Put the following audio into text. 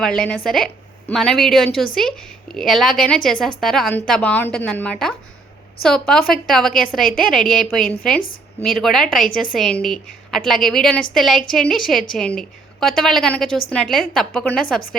వాళ్ళైనా సరే మన వీడియోని చూసి ఎలాగైనా చేసేస్తారో, అంత బాగుంటుందన్నమాట. సో పర్ఫెక్ట్ రవ్వ కేసరి అయితే రెడీ అయిపోయింది ఫ్రెండ్స్. మీరు కూడా ట్రై చేసేయండి. అట్లాగే వీడియో నచ్చితే లైక్ చేయండి, షేర్ చేయండి. కొత్త వాళ్ళు కనుక చూస్తున్నట్లయితే తప్పకుండా సబ్స్క్రైబ్.